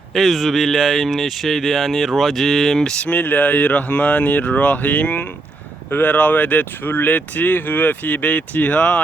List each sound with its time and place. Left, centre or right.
0.1 s speech: centre
3.1 s speech: left